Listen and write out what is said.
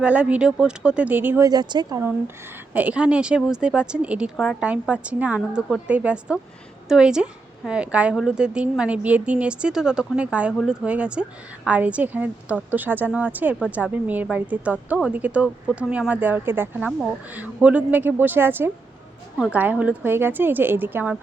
বেলা video post করতে দেরি হয়ে যাচ্ছে, কারণ এখানে এসে বুঝতেই পারছেন এডিট করার টাইম পাচ্ছি না, আনন্দ করতেই ব্যস্ত। তো এই যে গায়ে হলুদের দিন, মানে বিয়ের দিন এসেছি, তো ততক্ষণে গায়ে হলুদ হয়ে গেছে। আর এই যে এখানে তত্ত্ব সাজানো আছে, এরপর যাবে মেয়ের বাড়িতে তত্ত্ব। ওদিকে তো প্রথমে আমার দেওরকে দেখালাম, ও হলুদ মেখে বসে আছে, ওর গায়ে হলুদ হয়ে গেছে। এই যে এদিকে আমার।